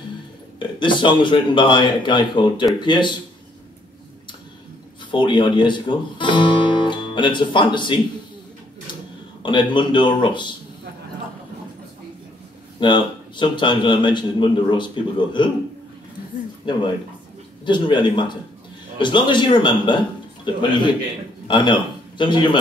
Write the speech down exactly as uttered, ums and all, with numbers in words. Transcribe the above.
This song was written by a guy called Derek Pearce forty odd years ago, and it's a fantasy on Edmundo Ros. Now, sometimes when I mention Edmundo Ros, people go, who? Never mind. It doesn't really matter. As long as you remember that when you... I know. As long as you remember.